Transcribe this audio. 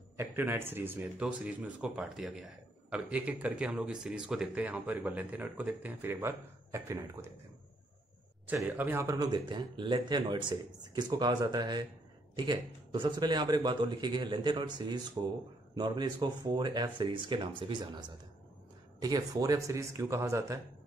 Actinide series में, दो series में उसको बांट दिया गया है। अब एक एक करके हम लोग इस सीरीज को देखते हैं। यहाँ पर एक बार लेंथेनॉइड को देखते हैं, फिर एक बार एक्टिनाइड को देखते हैं। चलिए अब यहाँ पर हम लोग देखते हैं लेंथेनॉइड सीरीज किसको कहा जाता है। ठीक है, तो सबसे पहले यहाँ पर एक बात और लिखी गई है, लेंथेनॉइड सीरीज को नॉर्मली इसको 4F series के नाम से भी जाना जाता है। ठीक है, 4F series क्यों कहा जाता है?